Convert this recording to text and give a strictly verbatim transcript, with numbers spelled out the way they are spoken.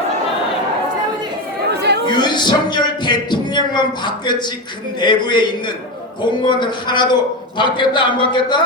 윤석열 대통령만 바뀌었지 그 내부에 있는 공무원들 하나도 바뀌었다 안 바뀌었다?